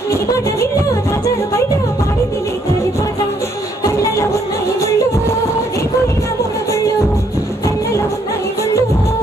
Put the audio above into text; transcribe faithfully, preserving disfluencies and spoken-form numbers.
నీ మాట విన్నా తాజారు బయట పాడింది నీ కాలి పాట. కళ్ళలో ఉన్నాయి ముళ్ళు, నీ కోరిన మూడు ముళ్ళు, కళ్ళలో ఉన్నాయి ముళ్ళు.